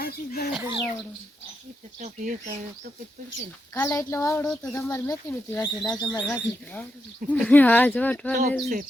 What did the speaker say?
કાલે એટલો વાવડો હતો, તમારે મેથી નથી વાટો, આજ તમારે વાટી વાવડો. આજ વાટવાનું.